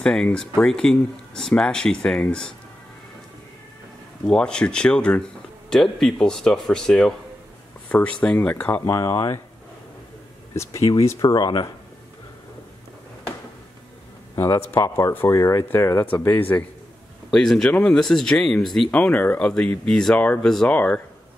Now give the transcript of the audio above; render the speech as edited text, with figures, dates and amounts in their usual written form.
Things, breaking smashy things. Watch your children. Dead people stuff for sale. First thing that caught my eye is Pee-wee's Piranha. Now that's pop art for you right there. That's amazing. Ladies and gentlemen, this is James, the owner of the Bizarre Bazaar.